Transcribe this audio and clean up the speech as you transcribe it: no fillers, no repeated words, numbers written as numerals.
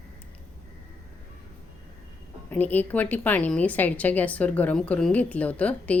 आणि एक वाटी पाणी मी साईडच्या गॅसवर गरम करून घेतलं होतं, ते.